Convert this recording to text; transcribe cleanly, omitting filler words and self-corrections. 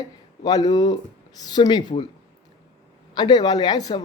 వాళ్ళు swimming pool అంటే వాళ్ళు.